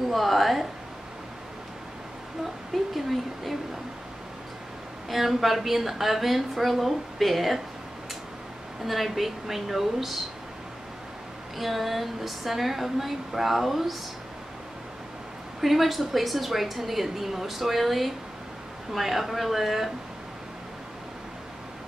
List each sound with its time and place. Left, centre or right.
0.1 s a sound: centre
2.9 s speech: centre
5.1 s a woman's voice: centre
8.8 s a woman's voice: centre
11.5 s a woman's voice: centre
15.6 s a woman's voice: centre